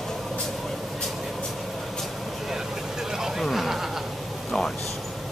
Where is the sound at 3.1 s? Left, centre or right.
Centre.